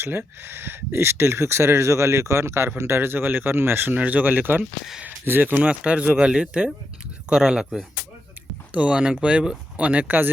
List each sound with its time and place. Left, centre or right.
0.0 s speech: right
3.9 s speech: right
5.5 s speech: right
8.7 s speech: right
9.7 s speech: right